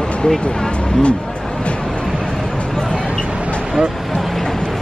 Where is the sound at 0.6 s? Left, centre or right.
Left.